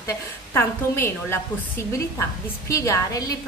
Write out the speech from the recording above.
Tantomeno la possibilità di spiegare le